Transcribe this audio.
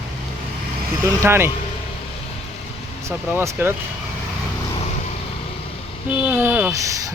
तिथून ठाणे असा प्रवास करत.